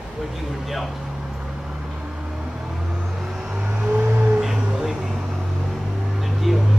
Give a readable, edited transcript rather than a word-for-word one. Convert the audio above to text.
What you were dealt. And believe me, the deal was